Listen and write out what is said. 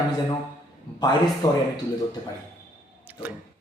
আমি যেন বাইরের স্তরে আমি তুলে ধরতে পারি। তো।